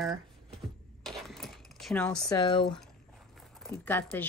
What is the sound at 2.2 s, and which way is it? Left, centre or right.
Speech, centre.